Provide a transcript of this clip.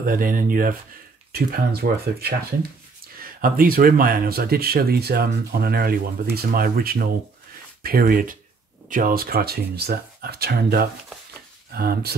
That in and you'd have £2 worth of chatting. These are in my annuals. I did show these on an early one, but these are my original period Giles cartoons that I've turned up. So